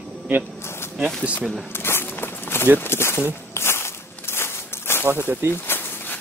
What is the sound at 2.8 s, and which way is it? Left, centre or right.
Speech, left.